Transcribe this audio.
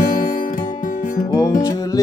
Won't you?